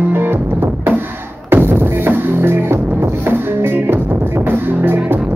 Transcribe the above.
(no speech)